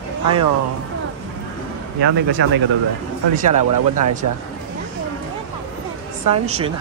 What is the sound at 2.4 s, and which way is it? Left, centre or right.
Speech, right.